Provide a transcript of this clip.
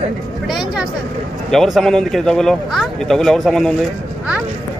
ఇప్పుడు ఏం చేస్తారు? ఎవరి సంబంధం ఉంది ఈ తగులో? ఈ తగులు ఎవరి సంబంధం ఉంది? ఆ?